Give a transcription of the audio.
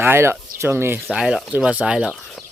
ายแล้วช่วงนี้สายแล้วถือว่าสายแล้ว